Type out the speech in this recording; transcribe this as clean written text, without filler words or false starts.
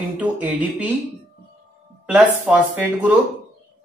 Into ADP plus phosphate group.